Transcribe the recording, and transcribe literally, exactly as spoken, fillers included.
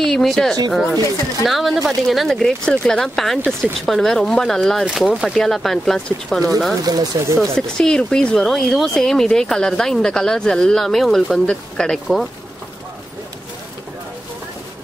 Metre. நான் வந்து பாத்தீங்கன்னா இந்த கிரேப் சில்க்ல தான் பேண்ட் ஸ்டிச் பண்ணுவேன். ரொம்ப நல்லா இருக்கும். பட்டியாலா பேண்ட்லாம் ஸ்டிச் பண்ணோம்னா. So sixty rupees வரும். இதுவும் சேம் இதே கலர் தான். இந்த கலர்ஸ் எல்லாமே உங்களுக்கு வந்து கிடைக்கும்.